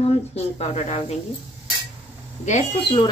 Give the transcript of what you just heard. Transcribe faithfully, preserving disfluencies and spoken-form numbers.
हम हींग पाउडर डाल देंगे। गैस को स्लो।